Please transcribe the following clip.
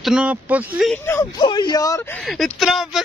इतना पसीना भाई यार, इतना।